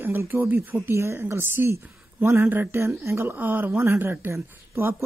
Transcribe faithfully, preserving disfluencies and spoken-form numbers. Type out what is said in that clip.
Angle Q भी forty है, angle C one hundred ten, angle R one hundred ten। तो आपको।